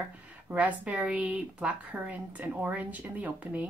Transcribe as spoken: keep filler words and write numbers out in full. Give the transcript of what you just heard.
Raspberry, blackcurrant, and orange in the opening.